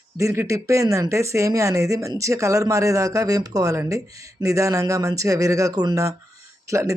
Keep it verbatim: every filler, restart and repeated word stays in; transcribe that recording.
దీనికి టిప్ ఏంటంటే సేమియా అనేది మంచిగా కలర్ మారేదాకా వేపుకోవాలండి. నిదానంగా మంచిగా విరగకుండా ఇట్లా.